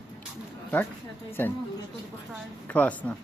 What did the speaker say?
Так? Сянь? Класно.